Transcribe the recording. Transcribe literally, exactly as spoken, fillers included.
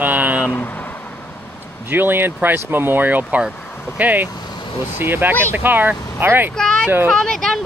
Um, Julian Price Memorial Park. Okay, we'll see you back Wait, at the car. All right. So Subscribe, comment down.